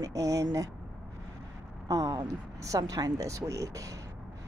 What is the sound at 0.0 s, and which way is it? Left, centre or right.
Speech, right.